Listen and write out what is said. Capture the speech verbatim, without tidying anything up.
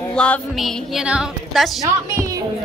Love me, you know? That's not me.